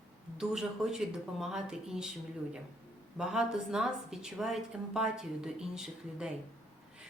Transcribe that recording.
Дуже хочуть допомагати іншим людям. Багато з нас відчувають емпатію до інших людей.